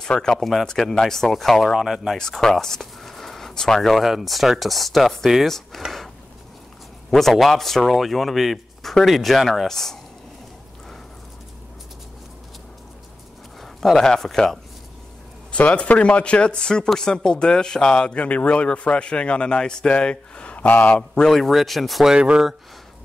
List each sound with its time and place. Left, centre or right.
0.0 s speech: centre
2.1 s speech: centre
7.1 s speech: centre
13.6 s speech: centre
15.5 s speech: left
21.4 s speech: centre
22.0 s speech: centre